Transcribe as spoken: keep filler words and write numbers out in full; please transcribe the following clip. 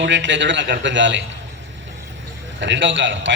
ఎట్లయితాడో నాకు అర్థం కాలే. రెండో కాలం.